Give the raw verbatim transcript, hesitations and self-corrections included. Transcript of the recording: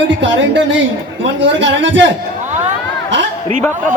কারেন্টটা নেই, তোমার ঘরে কারেন্ট আছে? হ্যাঁ। রিভাবটা।